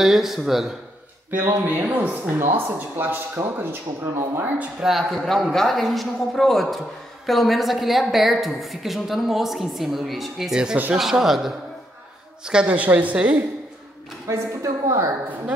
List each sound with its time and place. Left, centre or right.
0.0 s a woman's voice: centre
1.3 s speech: right
4.8 s a woman's voice: centre
12.4 s speech: centre
14.2 s a woman's voice: right